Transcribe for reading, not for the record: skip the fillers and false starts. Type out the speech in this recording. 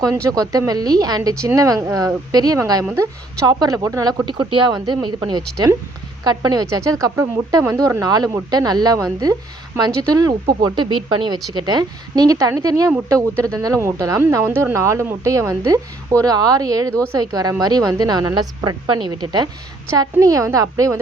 கொஞ்சம் கொத்தமல்லி அண்டு பெரிய வெங்காயம் வந்து சாப்பரில் போட்டு நல்லா குட்டி குட்டியாக வந்து இது பண்ணி வச்சுட்டேன், கட் பண்ணி வச்சாச்சு. அதுக்கப்புறம் முட்டை வந்து ஒரு 4 முட்டை நல்லா வந்து மஞ்சத்தூள் உப்பு போட்டு பீட் பண்ணி வச்சுக்கிட்டேன். நீங்கள் தனித்தனியாக முட்டை ஊற்றுறது இருந்தாலும் ஊற்றலாம். நான் வந்து ஒரு 4 முட்டையை வந்து ஒரு 6-7 தோசைக்கு வர மாதிரி வந்து நான் நல்லா ஸ்ப்ரெட் பண்ணி விட்டுட்டேன். சட்னியை வந்து அப்படியே வந்து.